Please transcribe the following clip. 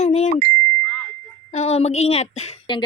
Ayan. Oo, mag-ingat. Ayan.